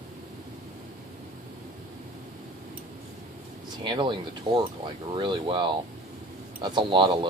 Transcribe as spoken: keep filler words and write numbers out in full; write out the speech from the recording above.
It's handling the torque like really well. That's a lot of load.